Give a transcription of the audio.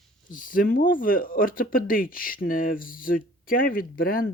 Зимове ортопедичне взуття від бренду.